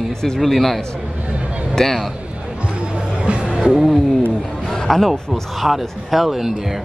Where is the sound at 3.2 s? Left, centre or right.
Right.